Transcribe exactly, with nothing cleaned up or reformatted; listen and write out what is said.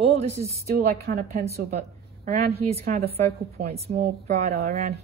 All this is still like kind of pencil, but around here is kind of the focal points, more brighter around.